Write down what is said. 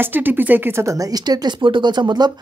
HTTP चाहिँ के छ त भन्दा स्टेटलेस प्रोटोकल छ, मतलब।